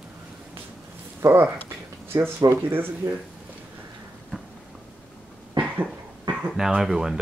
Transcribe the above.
Fuck. See how smoky it is in here? Now everyone